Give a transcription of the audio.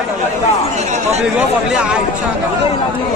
Public हो public.